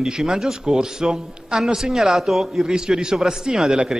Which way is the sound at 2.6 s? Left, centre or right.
Centre.